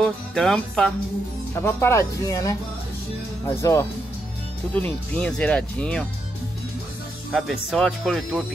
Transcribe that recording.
Tampa. Tava paradinha, né? Mas ó, tudo limpinho, zeradinho. Cabeçote, coletor.